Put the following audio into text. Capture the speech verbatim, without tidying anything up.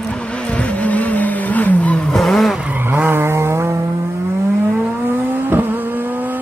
(no speech)